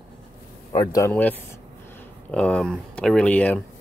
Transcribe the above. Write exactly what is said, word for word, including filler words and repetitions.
are done with. Um, I really am.